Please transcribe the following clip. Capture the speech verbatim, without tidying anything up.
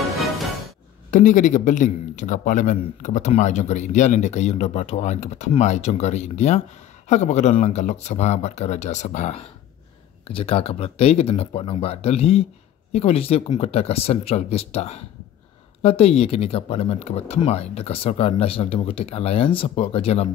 Kini kadi ke building jongka parliament ke bathamai jongka India lende ka yung do bathoan ke bathamai jongka India ha ka bakadan lang ka Lok Sabha bat ka Rajya Sabha. Ke jaka ka blatai ke den pok nong ba Delhi ye ka legislative kum kata ka Central Vista. Latai ye kini ka parliament ke bathamai da ka sarkar National Democratic Alliance hapo ka jalam.